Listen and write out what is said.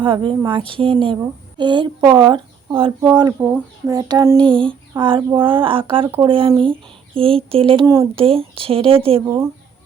ভাবে মাখিয়ে নেব। এরপর অল্প অল্প ব্যাটার নিয়ে আর বড়ার আকার করে আমি এই তেলের মধ্যে ছেড়ে দেব।